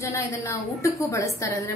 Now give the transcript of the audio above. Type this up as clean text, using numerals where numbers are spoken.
ಜನ ಇದನ್ನ ಊಟಕ್ಕೂ ಬಳಸ್ತಾರೆ. ಅಂದ್ರೆ.